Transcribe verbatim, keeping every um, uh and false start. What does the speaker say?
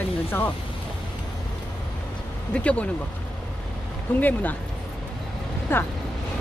다니면서 느껴보는 거. 동네 문화. 좋다.